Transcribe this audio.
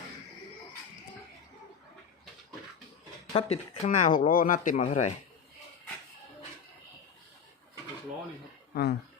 ถ้าติดข้างหน้าหกล้อหน้าเต็มมาเท่าไหร่ หกล้อนี่ครับ อ่า